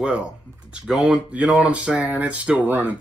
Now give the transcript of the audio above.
Well. It's going, you know what I'm saying? It's still running.